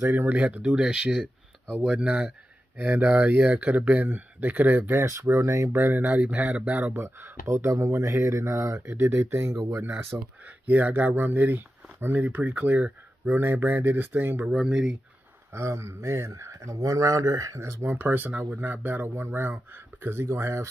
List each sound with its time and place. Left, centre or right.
0.0 s speech: right
5.0 s speech: right
5.8 s speech: right
6.9 s speech: right
10.1 s speech: right
14.5 s speech: centre
15.5 s speech: right
17.9 s speech: right